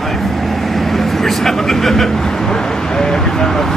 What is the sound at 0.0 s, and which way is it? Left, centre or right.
Speech, centre.